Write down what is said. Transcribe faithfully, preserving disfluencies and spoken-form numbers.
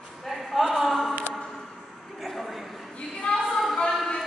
Uh-uh. Get back over here. You can also run with.